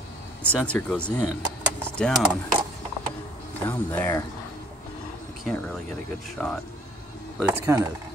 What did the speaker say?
The sensor goes in, it's down there. I can't really get a good shot, but it's kind of